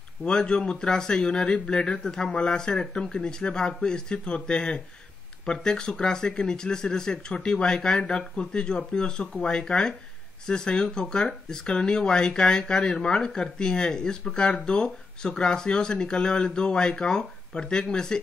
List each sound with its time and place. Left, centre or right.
0.2 s speech: centre